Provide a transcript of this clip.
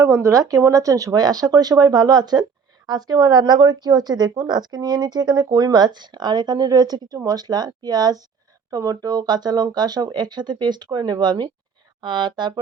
বন্ধুরা, কেমন আছেন সবাই? আশা করি সবাই ভালো আছেন। আজকে আমার রান্নাঘরে কী হচ্ছে দেখুন। আজকে নিয়ে নিচ্ছি এখানে কই মাছ, আর এখানে রয়েছে কিছু মশলা, পেঁয়াজ, টমেটো, কাঁচা লঙ্কা সব একসাথে পেস্ট করে নেব আমি। আর তারপর।